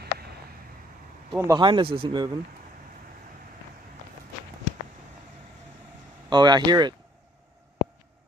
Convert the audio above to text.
The one behind us isn't moving. Oh, I hear it.